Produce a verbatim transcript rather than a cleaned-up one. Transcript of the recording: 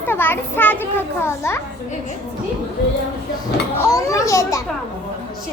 Da vardı sadece kakaolu. Evet. Onu yedim.